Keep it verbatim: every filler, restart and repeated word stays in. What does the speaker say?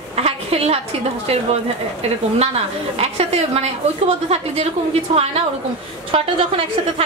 একের লাঠি দশের বোঝা এরকম না, না একসাথে মানে ঐক্যবদ্ধ থাকলে যেরকম কিছু হয় না, ওরকম ছয়টা যখন একসাথে থাকে।